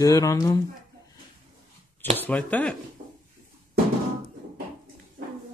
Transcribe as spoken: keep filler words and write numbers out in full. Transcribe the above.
Good on them, just like that.